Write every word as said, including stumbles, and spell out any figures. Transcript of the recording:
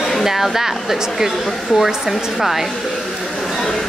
Now that looks good for four seventy-five.